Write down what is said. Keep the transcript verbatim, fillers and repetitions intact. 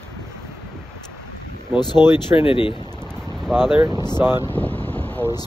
Most Holy Trinity, Father, Son, Holy Spirit.